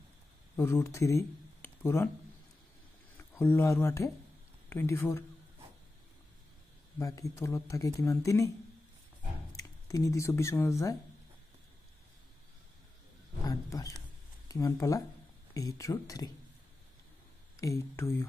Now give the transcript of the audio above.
Root 3 পূৰণ 16 আৰু 8 24, বাকী তলত থাকে কিমান? 3। 3 দি 24 মাজত যায় 8 বাৰ। কিমান পালা? 8 ৰুট 3। এইটোই।